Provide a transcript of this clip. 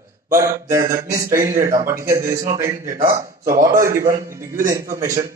But that means training data. But here there is no training data. So what are given, it will give the information.